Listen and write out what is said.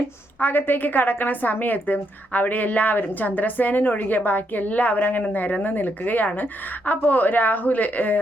അകത്തേക്ക് കടക്കണ സമയത്ത് അവിടെ എല്ലാവരും ചന്ദ്രസേനൻ ഒഴികെ ബാക്കി എല്ലാവരും അങ്ങനെ നിരന്ന് നിൽക്കുകയാണ്. അപ്പോൾ രാഹുൽ